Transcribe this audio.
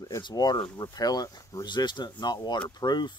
It's water repellent, resistant, not waterproof.